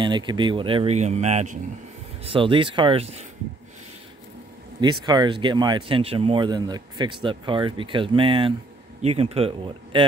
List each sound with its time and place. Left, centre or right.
0.0 s speech: centre
5.0 s a man's voice: centre